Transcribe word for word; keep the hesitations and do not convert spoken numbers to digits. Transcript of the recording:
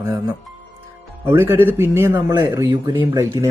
തന്നു. അവിടെ കട്ടിയത് പിന്നെയും നമ്മളെ റിയൂക്കിനെയും ലൈറ്റിനെയും.